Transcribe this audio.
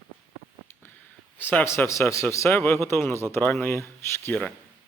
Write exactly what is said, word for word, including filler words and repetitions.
Все, все, все, все, все виготовлено з натуральної шкіри.